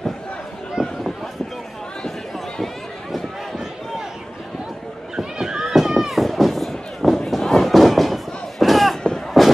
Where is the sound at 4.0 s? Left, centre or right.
Centre.